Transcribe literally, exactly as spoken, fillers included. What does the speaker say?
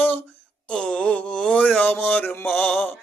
ও আমার মা।